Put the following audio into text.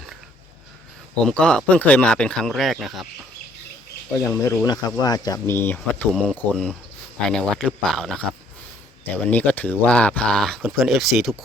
ผมก็เพิ่งเคยมาเป็นครั้งแรกนะครับ ก็ยังไม่รู้นะครับว่าจะมีวัตถุมงคลภายในวัดหรือเปล่านะครับ แต่วันนี้ก็ถือว่าพาเพื่อนๆ FC ทุก